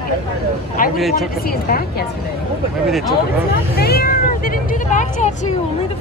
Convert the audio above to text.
I would have wanted to see his back yesterday. Maybe they took it off. It's not fair. They didn't do the back tattoo. Only the